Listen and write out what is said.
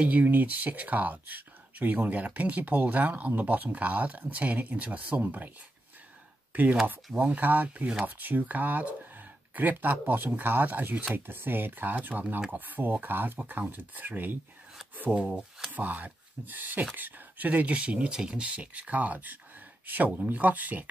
You need 6 cards. So you're going to get a pinky pull down on the bottom card and turn it into a thumb break. Peel off one card, peel off two cards. Grip that bottom card as you take the third card. So I've now got 4 cards, but counted 3, 4, 5, and 6. So they're just seeing you taking 6 cards. Show them you've got 6.